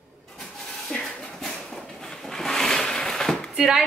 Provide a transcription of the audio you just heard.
Did I